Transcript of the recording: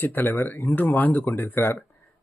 தலைவர் இன்றும் வாழ்ந்து கொண்டிருக்கிறார்.